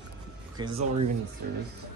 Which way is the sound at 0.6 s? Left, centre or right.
Centre.